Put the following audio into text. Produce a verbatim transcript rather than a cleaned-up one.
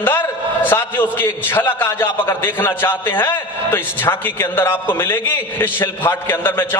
अंदर साथियों उसकी एक झलक आज आप अगर देखना चाहते हैं तो इस झांकी के अंदर आपको मिलेगी, इस शिल्प हाट के अंदर। मैं।